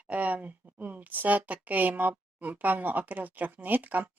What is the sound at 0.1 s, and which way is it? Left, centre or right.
A woman's voice, right.